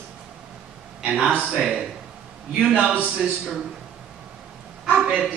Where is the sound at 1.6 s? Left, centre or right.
Centre.